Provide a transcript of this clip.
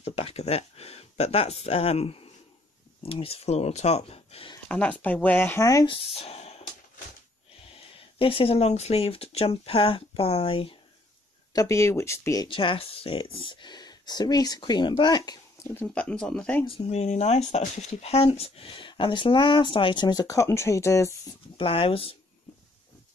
The back of it. But that's this floral top, and that's by Warehouse. This is a long-sleeved jumper by W, which is BHS. It's cerise, cream and black with some buttons on the thing. It's really nice. That was 50 pence. And this last item is a Cotton Traders blouse.